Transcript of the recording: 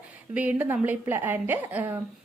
വീണ്ടും നമ്മൾ ഈ പ്ലാന്റ്